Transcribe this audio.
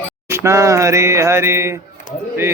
Krishna Hare Hare.